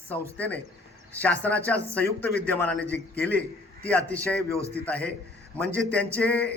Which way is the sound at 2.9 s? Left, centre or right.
Left.